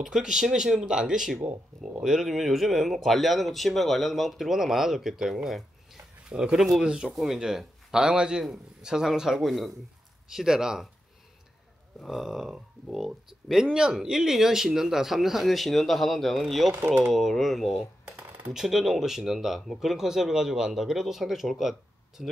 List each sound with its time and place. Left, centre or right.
0.1 s speech: centre
9.4 s speech: centre
10.3 s speech: centre
12.0 s speech: centre
13.7 s speech: right; by 22.2 s centre